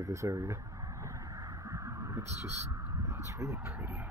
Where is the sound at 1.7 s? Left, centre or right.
Right.